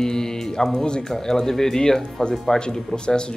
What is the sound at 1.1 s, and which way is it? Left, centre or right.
Speech, centre.